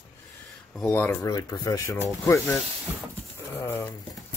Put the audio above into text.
A whole lot of really professional equipment.